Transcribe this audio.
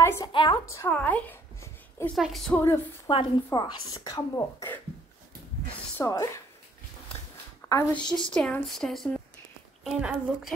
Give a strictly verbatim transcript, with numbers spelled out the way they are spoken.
Guys, outside is like sort of flooding for us. Come look. So, I was just downstairs and, and I looked.